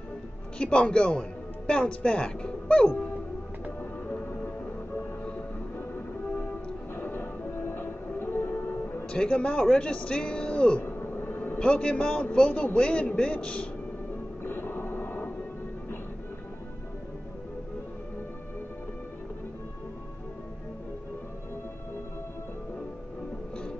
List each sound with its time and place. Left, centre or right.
0.6 s speech: centre
4.1 s music: left
5.8 s music: left
9.1 s a man's voice: centre
10.8 s a sound: left
11.6 s a man's voice: centre
14.4 s a sound: left